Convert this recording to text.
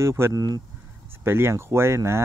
เพิ่นสิไปเลี้ยงควายนะ